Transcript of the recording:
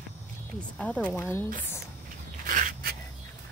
These other ones.